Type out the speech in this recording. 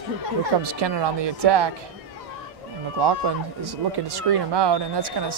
Here comes Kennett on the attack. And McLaughlin is looking to screen him out, and that's going to